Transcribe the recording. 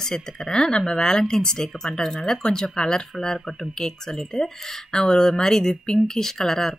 சேர்த்துக்கிறேன். நம்ம வேலண்டைன்ஸ் டேக்கு பண்ணுறதுனால கொஞ்சம் கலர்ஃபுல்லாக இருக்கட்டும் கேக் சொல்லிவிட்டு நான் ஒரு மாதிரி இது பிங்கிஷ் கலராக இருக்கும்.